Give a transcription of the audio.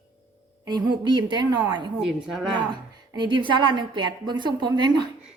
อันนี้รูปดีมแจ้งหน่อยรูป ดีมซาร่า เนาะอันนี้ดีมซาร่า18เบิ่งทรงผมแจ้งหน่อย